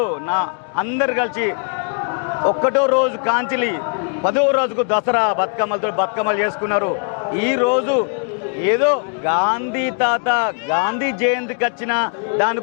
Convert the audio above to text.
నా అందరు కలిసి ఒక్కటో రోజు కాంచిలి 10వ రోజుకు దసరా బతుకమ్మలతో బతుకమ్మలు చేసుకున్నారు. ఈ రోజు ఏదో గాంధీ తాత గాంధీ జయంతికి వచ్చిన దాని.